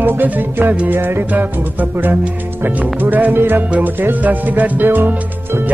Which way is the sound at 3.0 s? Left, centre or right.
Right.